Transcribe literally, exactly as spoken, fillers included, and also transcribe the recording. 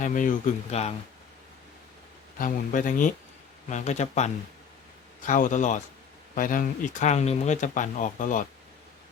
ให้มาอยู่กึ่งกลาง ถ้าหมุนไปทางนี้ มันก็จะปั่น เข้าตลอด ไปทางอีกข้างนึงมันก็จะปั่นออกตลอด